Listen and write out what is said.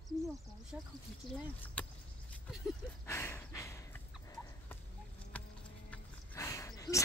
Nhiều cũng sẽ không thể chỉ lên.